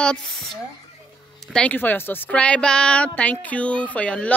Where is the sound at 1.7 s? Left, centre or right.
Left.